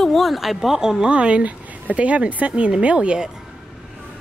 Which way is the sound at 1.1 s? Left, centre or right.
Right.